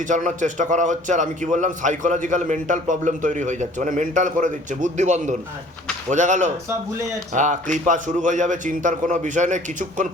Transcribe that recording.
চালানোর চেষ্টা করা হচ্ছে। আর আমি কি বললাম, psychological mental problem তৈরি হয়ে যাচ্ছে, মানে মেন্টাল করে দিচ্ছে, বুদ্ধিবন্ধন। বোঝা গেল? সব ভুলে যাচ্ছে। হ্যাঁ, কৃপা শুরু হয়ে যাবে, চিন্তার কোনো বিষয় নেই। কিছুক্ষণ।